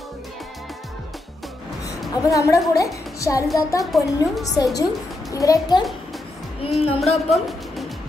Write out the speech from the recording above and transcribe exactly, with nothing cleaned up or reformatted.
അപ്പോൾ നമ്മുടെ കൂടെ ശാലുതാത്ത, പൊന്നു, സെജു ഇവരൊക്കെ ഉം, നമ്മുടെ ഒപ്പം.